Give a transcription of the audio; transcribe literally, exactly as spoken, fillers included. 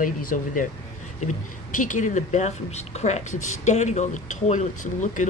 Ladies over there. They've been peeking in the bathroom cracks and standing on the toilets and looking.